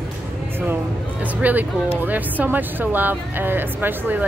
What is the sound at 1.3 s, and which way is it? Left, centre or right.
Speech, right.